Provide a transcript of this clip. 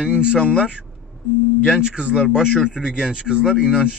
İnsanlar, genç kızlar, başörtülü genç kızlar, inanç.